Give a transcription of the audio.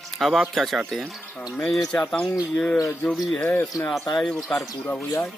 अब आप क्या चाहते हैं? हाँ, मैं ये चाहता हूँ ये जो भी है इसमें आता है वो कार्य पूरा हो जाए।